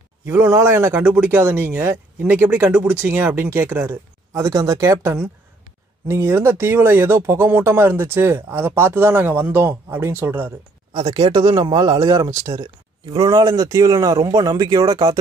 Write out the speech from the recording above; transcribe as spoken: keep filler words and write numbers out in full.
இவ்வளோ நாளாக என்னை கண்டுபிடிக்காத நீங்கள் இன்னைக்கு எப்படி கண்டுபிடிச்சிங்க அப்படின்னு கேட்குறாரு. அதுக்கு அந்த கேப்டன், நீங்கள் இருந்த தீவில் ஏதோ புகை மூட்டமாக இருந்துச்சு, அதை பார்த்து தான் நாங்கள் வந்தோம் அப்படின்னு சொல்கிறாரு. அதை கேட்டதும் நம்மால் அழுக ஆரம்பிச்சிட்டாரு. இவ்வளோ நாள் இந்த தீவில் நான் ரொம்ப நம்பிக்கையோட காத்து.